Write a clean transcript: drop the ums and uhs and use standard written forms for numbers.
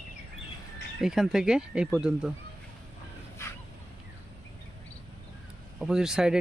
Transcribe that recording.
এইখান থেকে এই পর্যন্ত। অপোজিট সাইডে।